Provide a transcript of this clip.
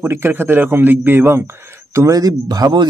পরীক্ষার খাতায় এরকম লিখবে। এবং তোমরা যদি ভাবো।